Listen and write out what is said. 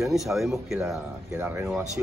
Y sabemos que la renovación.